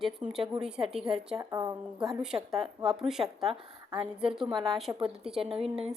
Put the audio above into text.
जे तुमच्या गुढीसाठी घरच्या घालू शकता, वापरू शकता. आणि जर तुम्हाला अशा पद्धतीच्या नवीन नवीन.